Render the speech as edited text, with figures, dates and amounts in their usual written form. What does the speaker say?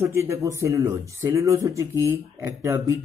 হচ্ছে দেখো cellulose. Cellulose হচ্ছে কি একটা।